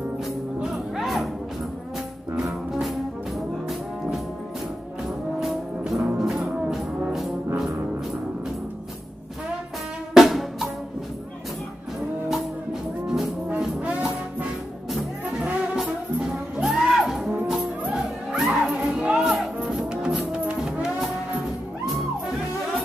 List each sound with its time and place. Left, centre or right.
0.6 s music: centre
2.4 s music: centre
6.1 s brass instrument: centre
10.1 s drum: centre
13.0 s music: centre
13.6 s brass instrument: centre
15.3 s brass instrument: centre
16.2 s music: centre